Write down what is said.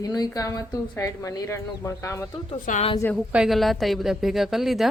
ઘીનું કામ હતું, સાઈડમાં નિરણનું પણ કામ હતું. તો સાણા જે હુકાઈ ગયેલા હતા એ બધા ભેગા કરી લીધા.